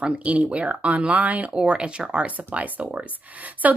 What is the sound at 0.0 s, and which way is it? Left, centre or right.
A woman's voice, right.